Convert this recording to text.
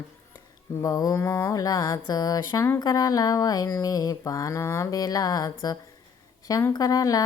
बहुमोलाचं. शंकराला वाहीन मी पान बेलाचं, शंकराला.